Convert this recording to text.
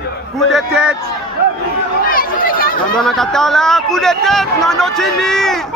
Coup de tête. Nando anakatala, coup de tête, Nando chini.